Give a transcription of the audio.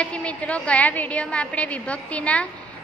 મિત્રો, ગયા વિડીયોમાં આપણે વિભક્તિના